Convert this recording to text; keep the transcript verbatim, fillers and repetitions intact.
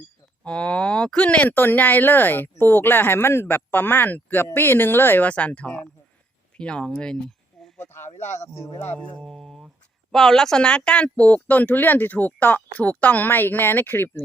อ๋อคือเน้นต้นใหญ่เลย ปลูกแล้วให้มันแบบประมาณเกือบปีหนึ่งเลยว่าซั่นเถาะ แม่นครับ พี่น้องเลยนี่ บ่ถาเวลาครับซื้อเวลาไปเลย เว้าลักษณะการปลูกต้นทุเรียนที่ถูกต้องถูกต้องไหมอีกแน่ในคลิปนี้